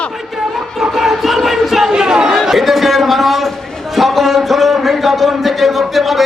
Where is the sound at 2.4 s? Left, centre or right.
Centre.